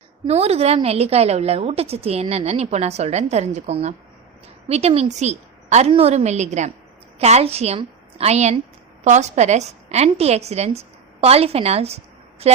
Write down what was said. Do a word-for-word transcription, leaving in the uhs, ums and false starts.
நூறு கிராம் நெல்லிக்காயில் உள்ள ஊட்டச்சத்து என்னென்னு இப்போ நான் சொல்கிறேன், தெரிஞ்சுக்கோங்க. விட்டமின் சி அறுநூறு milligram, calcium, iron, phosphorus, antioxidants, polyphenols.